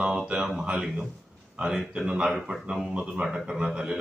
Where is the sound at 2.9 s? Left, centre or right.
Centre.